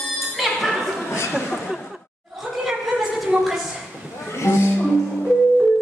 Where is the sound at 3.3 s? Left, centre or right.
Centre.